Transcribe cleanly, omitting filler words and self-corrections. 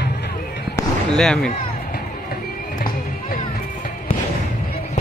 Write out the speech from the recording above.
ले अमीन।